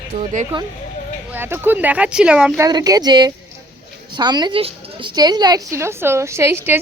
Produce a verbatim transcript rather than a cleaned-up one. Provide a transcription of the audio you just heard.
তো দেখুন, তো এতক্ষণ দেখাচ্ছিলাম আপনাদেরকে যে সামনে যে স্টেজ লাইট ছিল, তো সেই স্টেজ।